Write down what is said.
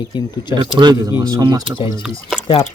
কিন্তু চাষটাকে এটা খোলাই দিয়েছে মাছ, সব এগিয়ে নিয়ে যেতে মাছটা চাইছি। তাই।